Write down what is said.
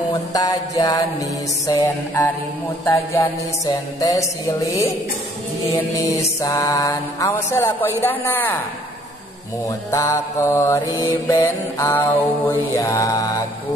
Mutajanisen ari mutajanisen teh silih jinisan. Awas lah kaidahna. Mutaqariben aw.